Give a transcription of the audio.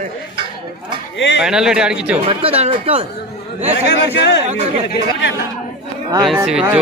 Final rate అడిగిచ్చావు friends. ఇవి.